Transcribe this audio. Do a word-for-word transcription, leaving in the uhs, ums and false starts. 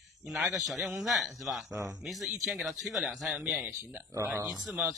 你拿一个小电风扇是吧？嗯。没事，一天给它吹个两三遍也行的。啊，一次嘛。